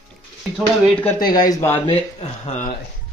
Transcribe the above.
थोड़ा वेट करते हैं गाइस, बाद में हाँ।